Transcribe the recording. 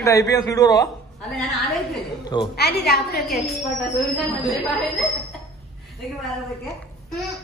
Type ചെയ്യാൻ speed കുറവാ. അല്ല, ഞാൻ ആലോചിക്കില്ലേ. ഓ. ആന്റി രാത്രിയൊക്കെ എക്സ്പെർട്ടാ. എനിക്ക് വേറെ.